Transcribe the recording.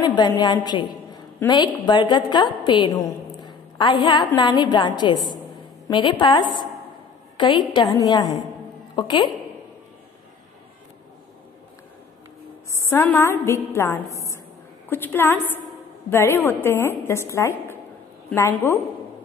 Banyan tree. मैं एक बरगद का पेड़ हूँ। I have many branches. मेरे पास कई टहनियाँ हैं। Okay. Some are big plants. कुछ प्लांट्स बड़े होते हैं, just like mango.